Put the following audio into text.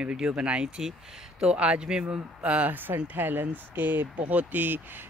Video बनाई थी। तो आज मैं सेंट हेलेंस के बहुत ही